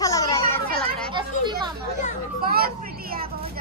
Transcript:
अच्छा लग रहा है, अच्छा लग रहा है। बहुत प्रिटी है, बहुत।